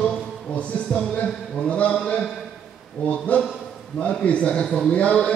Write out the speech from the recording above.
Oo system leh, oo nidaam leh, oo dad, ma arkaysa, xirfadlayaal leh.